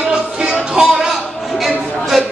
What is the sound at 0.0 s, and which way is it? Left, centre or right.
Music, right.